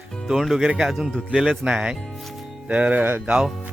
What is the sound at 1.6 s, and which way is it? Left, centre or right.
Speech, right.